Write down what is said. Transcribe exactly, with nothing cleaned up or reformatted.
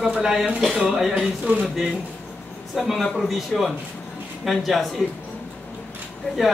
Kapalayang ito ay alinsunod din sa mga probisyon ng J A S I. Kaya